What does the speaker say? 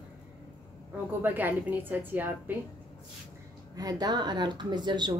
عقوبه كاع البنيتات يا ربي. هذا راه القميص ديال.